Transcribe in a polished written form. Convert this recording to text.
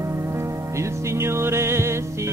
Il Signore sia.